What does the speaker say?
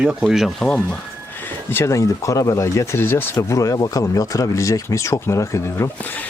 Buraya koyacağım, tamam mı? İçeriden gidip Karabela'yı getireceğiz ve buraya bakalım yatırabilecek miyiz? Çok merak ediyorum.